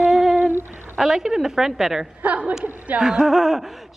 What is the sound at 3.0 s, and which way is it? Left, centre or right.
Speech, centre.